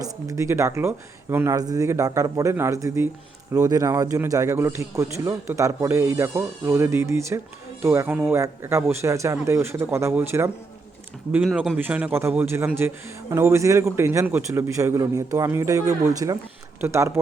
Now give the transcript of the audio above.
দিদিকে ডাকলো এবং নার্স দিদিকে ডাকার পরে নার্স দিদি রোদে নেওয়ার জন্য জায়গাগুলো ঠিক করছিলো। তো তারপরে এই দেখো রোদে দিয়ে দিয়েছে। তো এখন ও একা বসে আছে, আমি তাই ওর সাথে কথা বলছিলাম, বিভিন্ন রকম বিষয় নিয়ে কথা বলছিলাম যে মানে ও বেসিক্যালি খুব টেনশান করছিলো বিষয়গুলো নিয়ে, তো আমি ওটাই ওকে বলছিলাম। তো তারপর।